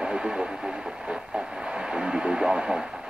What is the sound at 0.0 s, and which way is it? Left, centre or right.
Vehicle, centre.